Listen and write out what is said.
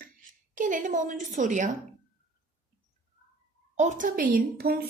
Gelelim 10. soruya. Orta beyin pons